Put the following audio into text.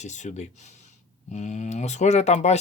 Сюди. Схоже, там, бачите,